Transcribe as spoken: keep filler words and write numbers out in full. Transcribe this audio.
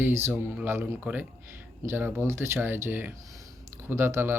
Ism লালন করে, যারা বলতে চায় যে খুদা তালা।